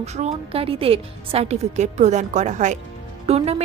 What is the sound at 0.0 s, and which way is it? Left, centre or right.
Speech, right.